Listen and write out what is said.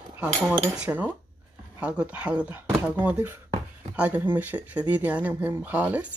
هقوم أضيف شنو؟ هقوم أضيف حاجة مهمة شديد يعني، مهم خالص.